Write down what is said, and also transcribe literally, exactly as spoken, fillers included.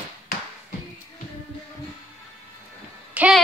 Okay.